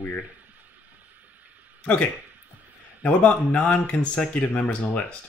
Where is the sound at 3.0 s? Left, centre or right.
Left.